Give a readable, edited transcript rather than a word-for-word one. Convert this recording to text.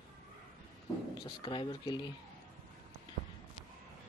Subscriber के लिए।